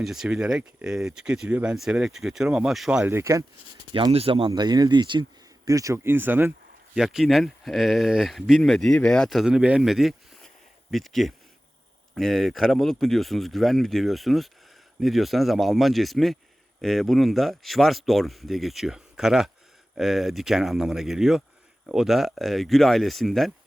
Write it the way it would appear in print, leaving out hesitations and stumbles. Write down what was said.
Sevilerek tüketiliyor. Ben severek tüketiyorum ama şu haldeyken yanlış zamanda yenildiği için birçok insanın yakinen bilmediği veya tadını beğenmediği bitki. Karamoluk mu diyorsunuz, güven mi diyorsunuz, ne diyorsanız ama Almanca ismi bunun da Schwarzdorn diye geçiyor. Kara diken anlamına geliyor. O da gül ailesinden.